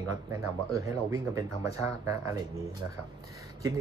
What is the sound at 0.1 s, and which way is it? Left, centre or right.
Speech, centre.